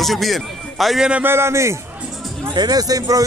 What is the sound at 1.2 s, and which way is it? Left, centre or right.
Speech, right.